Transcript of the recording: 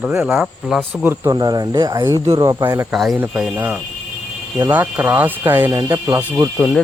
ఇలా ప్లస్ గుర్తు ఉండాలండి 5 రూపాయల కాయిన్ పైన. ఇలా క్రాస్ కాయిన్ అంటే ప్లస్ గుర్తుండి.